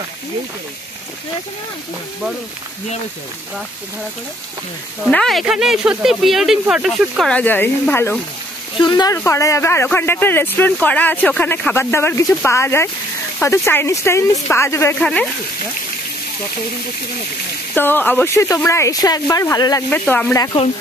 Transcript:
না, এখানে সত্যি pre wedding photoshoot করা যায়, ভালো সুন্দর করা যাবে। আর ওখানটা একটা রেস্টুরেন্ট করা আছে, ওখানে খাবার দাবার কিছু পাওয়া যায়, হয়তো চাইনিজ টাইনিজ পাওয়া যাবে এখানে। তো অবশ্যই তোমরা এসো একবার, ভালো লাগবে। তো আমরা এখন